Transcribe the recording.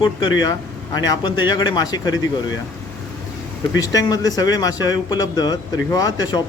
Support करूया आणि आपण त्याच्याकडे मासे खरेदी करूया. तर फिश टँकमधले सगळे मासे उपलब्ध आहेत. तर ह्या त्या शॉप.